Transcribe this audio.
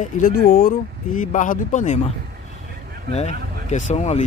Ilha do Ouro e Barra do Ipanema, né? Que são ali.